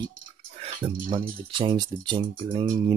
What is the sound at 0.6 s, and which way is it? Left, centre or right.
Speech, right.